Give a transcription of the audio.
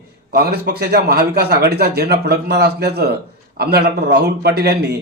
काँग्रेस पक्षाच्या महाविकास आघाडीचा झेंडा फडकणार असल्याचं आमदार डॉक्टर राहुल पाटील यांनी.